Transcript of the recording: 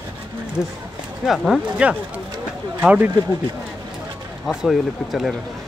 This? Yeah. Huh? Yeah. How did they put it? I'll show you the picture later.